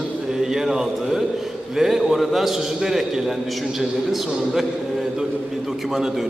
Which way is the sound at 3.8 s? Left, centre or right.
Centre.